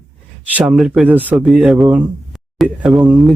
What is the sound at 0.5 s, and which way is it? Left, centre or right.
Speech, centre.